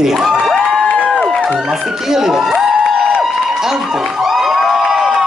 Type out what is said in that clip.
Thomas Ekelius. Anton.